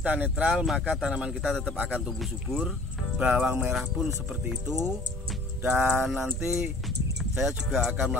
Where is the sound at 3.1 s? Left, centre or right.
Centre.